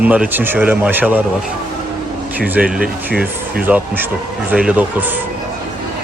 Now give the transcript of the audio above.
Bunlar için şöyle maşalar var. 250, 200, 169, 159.